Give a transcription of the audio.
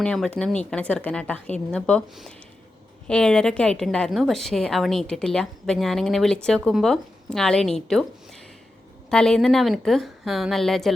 മണിയാകുമ്പോഴത്തേനും നീക്കണ ചെറുക്കനാട്ടാ. ഇന്നിപ്പോൾ 7:30 ആയിട്ടുണ്ടായിരുന്നു, പക്ഷേ അവൻ എണീറ്റിട്ടില്ല. അപ്പം ഞാനിങ്ങനെ വിളിച്ചു നോക്കുമ്പോൾ ആൾ എണീറ്റു. തലേന്ന് തന്നെ അവനക്ക് നല്ല.